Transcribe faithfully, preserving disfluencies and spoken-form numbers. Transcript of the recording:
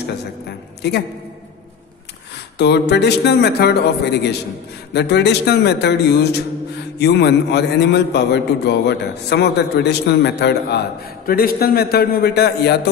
कर सकते हैं, ठीक है। तो traditional method of irrigation, the traditional method used human or animal power to draw water. Some of the traditional method are, traditional method में बेटा या तो।